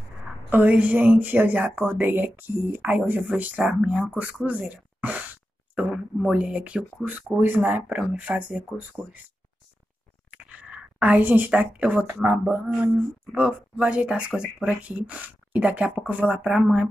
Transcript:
Oi, gente, eu já acordei aqui. Aí hoje eu vou extrair minha cuscuzeira. Eu molhei aqui o cuscuz, né, pra me fazer cuscuz. Aí, gente, eu vou tomar banho, vou ajeitar as coisas por aqui. E daqui a pouco eu vou lá pra mãe.